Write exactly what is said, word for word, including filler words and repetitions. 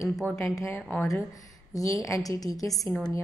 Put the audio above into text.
Important है और ये एंटिटी के सिनोनिम।